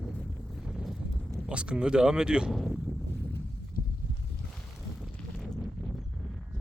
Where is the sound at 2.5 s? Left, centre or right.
Centre.